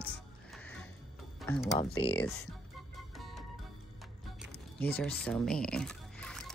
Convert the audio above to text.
I love these. These are so me.